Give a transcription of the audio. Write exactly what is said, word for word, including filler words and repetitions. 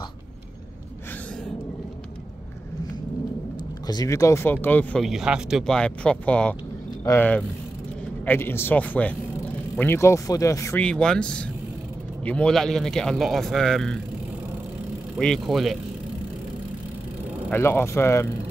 Because if you go for a GoPro, you have to buy proper um, editing software. When you go for the free ones, you're more likely gonna get a lot of, um, what do you call it? A lot of um,